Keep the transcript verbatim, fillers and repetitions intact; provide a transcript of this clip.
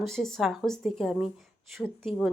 মানুষের সাহস দেখে আমি সত্যি।